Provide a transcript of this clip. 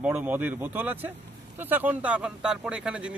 বড় মদের বোতল আছে। তো তখন তারপরে এখানে যিনি